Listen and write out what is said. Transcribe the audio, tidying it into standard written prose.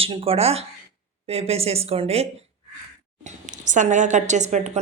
కూడా వేపేసేసుకోండి. సన్నగా కట్ చేసి పెట్టుకున్న.